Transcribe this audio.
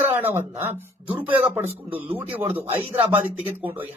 ಹಣವನ್ನ ದುರುಪಯೋಗ ಪಡಿಸಿಕೊಂಡು ಲೂಟಿ ಹೊಡೆದು ಹೈದರಾಬಾದ್ ತೆಗೆದುಕೊಂಡು ಹೋಗಿ.